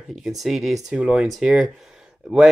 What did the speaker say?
You can see these two lines here.